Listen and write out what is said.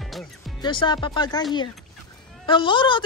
There's a papagay here. A lot.